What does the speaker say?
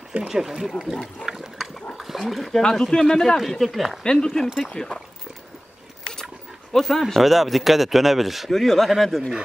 Suyu çek. Dur. Ha tutuyorum Mehmet abi. İtekle. Ben tutuyorum, itekliyor. O sana bir şey. Mehmet abi dikkat et, dönebilir. Dönüyor la, hemen dönüyor.